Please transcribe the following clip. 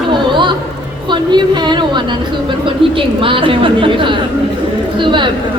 โห คนที่แพ้หนูวันนั้นคือเป็นคนที่เก่งมากในวันนี้ค่ะ คือแบบ